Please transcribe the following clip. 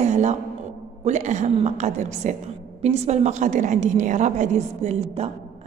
سهلة والأهم مقادير بسيطة. بالنسبة للمقادير عندي هنا رابعه ديال الزبدة اللذة.